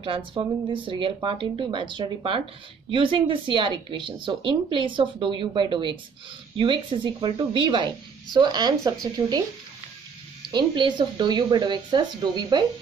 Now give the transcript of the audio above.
Transforming this real part into imaginary part using the CR equation. So in place of dou u by dou x, ux is equal to vy. So I am substituting in place of dou u by dou x as dou v by